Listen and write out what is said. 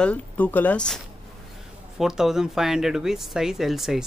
Two colours, 4500 rupees, size L size.